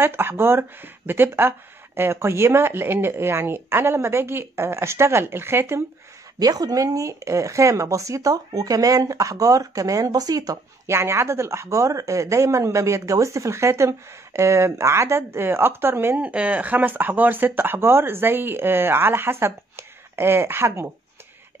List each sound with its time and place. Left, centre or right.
0.0 s speech: right
6.4 s speech: right
10.9 s speech: right
16.2 s speech: right